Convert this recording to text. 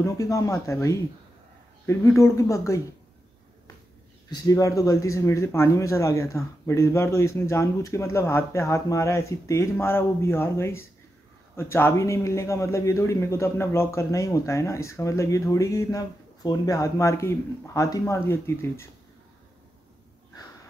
दोनों के काम आता है भाई, फिर भी तोड़ के भग गई। पिछली बार तो गलती से मेरे से पानी में चला गया था, बट इस बार तो इसने जानबूझ के मतलब हाथ पे हाथ मारा, ऐसी तेज मारा वो भी यार गाइस। और चाबी नहीं मिलने का मतलब ये थोड़ी, मेरे को तो अपना व्लॉग करना ही होता है ना, इसका मतलब ये थोड़ी कि इतना फ़ोन पे हाथ मार के हाथ ही मार दिया इतनी तेज।